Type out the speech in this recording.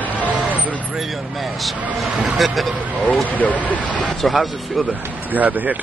Little gravy on the mash. Okie dokie. So how does it feel to have the hair